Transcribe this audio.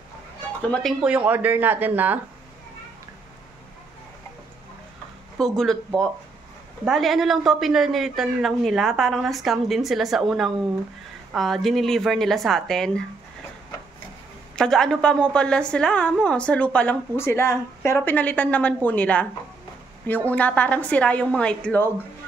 Dumating po yung order natin na pugulot po. Bali, ano lang to, pinalitan lang nila. Parang na-scam din sila sa unang dineliver nila sa atin. Taga ano pa mo pala sila, mo, sa lupa lang po sila. Pero pinalitan naman po nila. Yung una, parang sira yung mga itlog.